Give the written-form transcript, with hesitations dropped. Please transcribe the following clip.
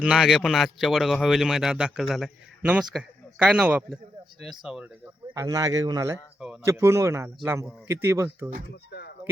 नाग्या पण आजच्या वडगाव हवेली मैदानात दाखल झालाय. नमस्कार, काय नाव आपलं? श्रेयस सावर्डेकर. आज नाग्या घेऊन आलाय. हो. चिपळूणवरून आला लांब. किती बसतो इथे?